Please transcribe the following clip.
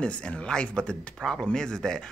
In life, but the problem is that